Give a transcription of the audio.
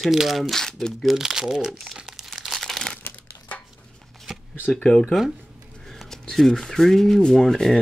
Continue on the good pulls. Here's the code card. 2, 3, 1, and